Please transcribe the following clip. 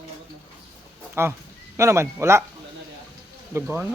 Ah, nga naman, wala. Dugon.